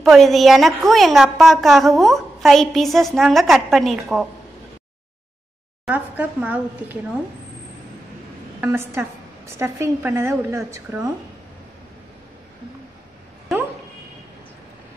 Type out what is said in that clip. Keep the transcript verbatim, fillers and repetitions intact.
இப்போ இது எனக்கும் எங்கள் அப்பாவுக்காகவும் ஃபைவ் பீசஸ் நாங்கள் கட் பண்ணியிருக்கோம். ஹாஃப் கப் மாவு ஊற்றிக்கணும். நம்ம ஸ்டஃப் ஸ்டஃபிங் பண்ணதை உள்ளே வச்சுக்கிறோம்.